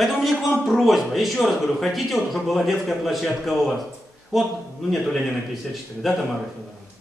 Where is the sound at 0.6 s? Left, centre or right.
Centre.